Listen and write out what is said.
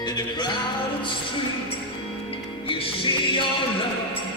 In the crowded street, you see your love.